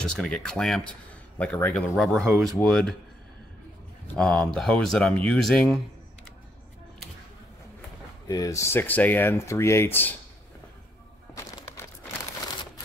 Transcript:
Just going to get clamped like a regular rubber hose would. The hose that I'm using is 6AN 3/8.